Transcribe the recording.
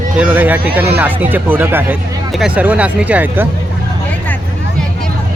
हे बघा, या ठिकाणी नाचणीचे प्रोडक्ट आहेत. हे काय सर्व नाचणीचे आहेत का?